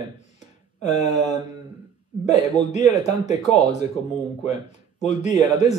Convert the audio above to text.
Beh, vuol dire tante cose comunque. Vuol dire, ad